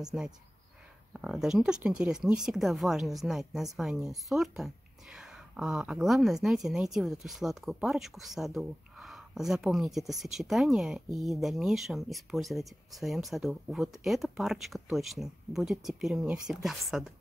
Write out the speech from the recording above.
Знать. Даже не то, что интересно, не всегда важно знать название сорта, а главное, знаете, найти вот эту сладкую парочку в саду, запомнить это сочетание и в дальнейшем использовать в своем саду. Вот эта парочка точно будет теперь у меня всегда в саду.